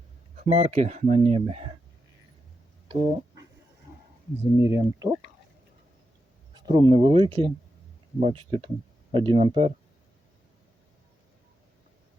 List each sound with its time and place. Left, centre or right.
0.3 s speech: right
2.9 s a sound: centre
4.5 s speech: centre
6.5 s speech: centre